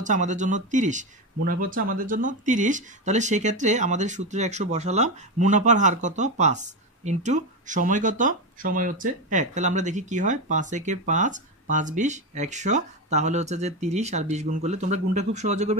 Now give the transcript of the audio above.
হচ্ছে আমাদের জন্য 30, মুনাফা হচ্ছে আমাদের জন্য 30। তাহলে সেক্ষেত্রে আমাদের সূত্রে 100 বসালাম, মুনাফার হার কত? 5 ইন্টু সময় কত? সময় হচ্ছে 1। তাহলে আমরা দেখি কি হয়, 5 একে 5, 5 20 100, তাহলে হচ্ছে যে 30 আর 20 গুণ করলে তোমরা গুণটা খুব সহজে করবে।